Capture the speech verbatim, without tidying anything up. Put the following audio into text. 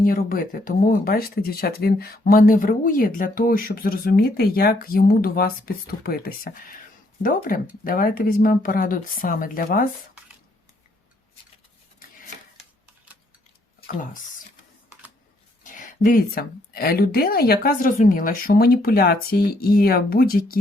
Робити. Тому, бачите, дівчат, він маневрує для того, щоб зрозуміти, як йому до вас підступитися. Добре, давайте візьмемо пораду саме для вас. Клас. Дивіться, людина, яка зрозуміла, що маніпуляції і будь-які